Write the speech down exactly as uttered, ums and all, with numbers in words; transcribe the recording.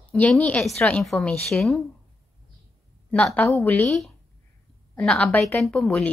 Yang ni extra information. Nak tahu boleh, nak abaikan pun boleh.